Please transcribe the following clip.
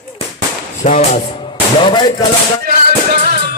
शाबाश। लो भाई कलाकार।